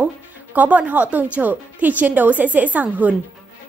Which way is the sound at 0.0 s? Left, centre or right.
Right.